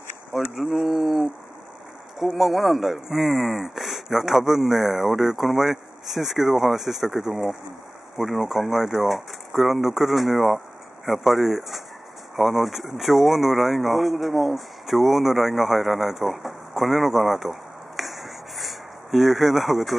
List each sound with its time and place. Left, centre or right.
0.6 s speech: centre